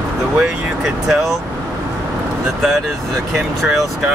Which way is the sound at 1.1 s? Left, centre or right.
Centre.